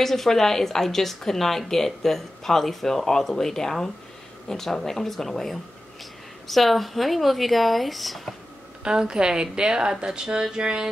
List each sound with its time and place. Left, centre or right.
0.0 s a woman's voice: centre
8.8 s a woman's voice: centre